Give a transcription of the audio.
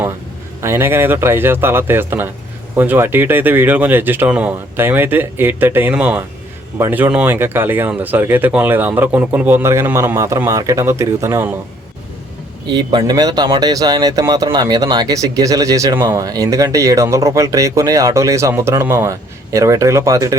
అయినా కానీ ఏదో ట్రై చేస్తా అలా తీస్తున్నా. కొంచెం అటు ఇటు అయితే వీడియోలు కొంచెం అడ్జస్ట్ అవ్వను మామ. టైం అయితే 8:30 అయింది మామ. బండి చూడండి మామ, ఇంకా ఖాళీగా ఉంది. సరుకు అయితే కొనలేదు. అందరూ కొనుక్కొని పోతున్నారు కానీ మనం మాత్రం మార్కెట్ అంతా తిరుగుతూనే ఉన్నాం. ఈ బండి మీద టమాటా వేసి ఆయన అయితే మాత్రం నా మీద నాకే సిగ్గేసేలా చేసాడు మామ. ఎందుకంటే 700 రూపాయలు ట్రే కొని ఆటోలో వేసి అమ్ముతున్నాడు మామ. 20 ట్రేలో 25 ట్రేలో.